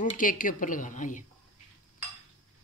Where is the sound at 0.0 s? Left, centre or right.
Left.